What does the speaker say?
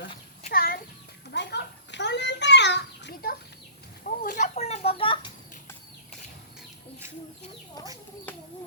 Saan? Sabay ko? Kaunan kaya? Dito? Oo, sa po na baga.